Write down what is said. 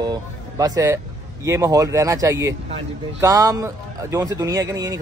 बस है, ये माहौल रहना चाहिए। हाँ जी, काम जो से दुनिया के नहीं, ये नहीं।